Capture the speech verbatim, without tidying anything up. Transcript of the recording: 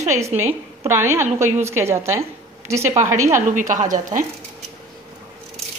Fries में पुराने आलू का यूज़ किया जाता है, जिसे पहाड़ी आलू भी कहा जाता है।